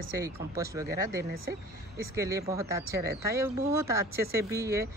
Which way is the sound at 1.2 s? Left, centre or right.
Right.